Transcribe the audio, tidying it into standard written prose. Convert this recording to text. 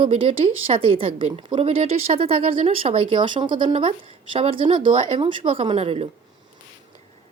ভিডিওটির সাথেই থাকবেন। পুরো ভিডিওটির সাথে থাকার জন্য সবাইকে অসংখ্য ধন্যবাদ। সবার জন্য দোয়া এবং শুভকামনা রইল।